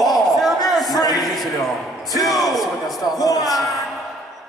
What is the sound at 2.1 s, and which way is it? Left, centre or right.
Speech, left.